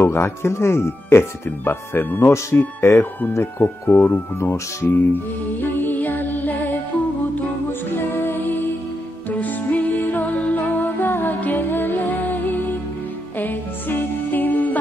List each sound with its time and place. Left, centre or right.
0.0 s speech: left
5.6 s music: left
7.9 s music: left